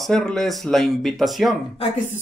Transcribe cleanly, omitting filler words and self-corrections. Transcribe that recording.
Hacerles la invitación a que se